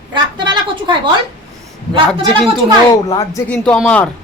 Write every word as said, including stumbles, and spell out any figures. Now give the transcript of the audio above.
রাত্রেবেলা কচু খায় বল? রাত্রেবেলা লাগছে কিন্তু কচু খায়? মৌ, লাগছে কিন্তু আমার।